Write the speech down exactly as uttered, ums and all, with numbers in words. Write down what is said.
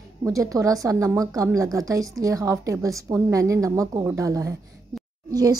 मुझे थोड़ा सा नमक कम लगा था, इसलिए half table spoon मैंने नमक और डाला है। ये।